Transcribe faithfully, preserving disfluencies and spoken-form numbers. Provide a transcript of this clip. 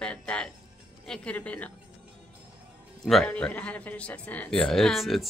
But that it could have been. I don't even Right, right. know how to finish that sentence. Yeah, it's Um, it's.